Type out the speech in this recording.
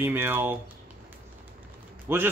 Female. We'll just